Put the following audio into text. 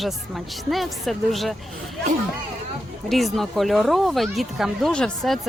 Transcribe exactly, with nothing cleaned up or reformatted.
Смачне, все дуже різнокольорове, діткам дуже все це.